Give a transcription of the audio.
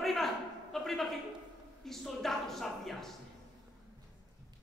Prima che il soldato s'avviasse.